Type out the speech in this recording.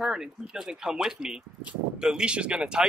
Turn and he doesn't come with me, the leash is going to tighten.